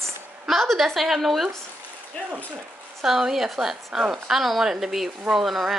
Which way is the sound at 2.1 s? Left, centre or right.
Left.